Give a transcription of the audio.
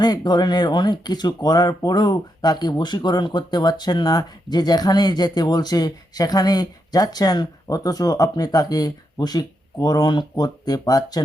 অনেক ধরনের অনেক কিছু করার পরেও তাকে বশীকরণ করতে পারছেন না, যে যেখানেই যেতে বলছে সেখানেই যাচ্ছেন, অথচ আপনি তাকে বশীকরণ করতে পারছেন।